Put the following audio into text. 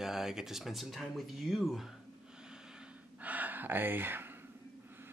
I get to spend some time with you. I